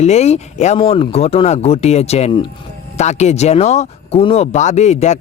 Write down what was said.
এমন ঘটনা ঘটিয়েছেন। তাকে যেন কোনোভাবেই।